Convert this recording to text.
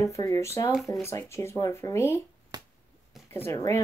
For yourself, and it's like choose one for me, because it ran.